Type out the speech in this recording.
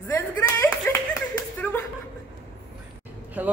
That's great! Hello.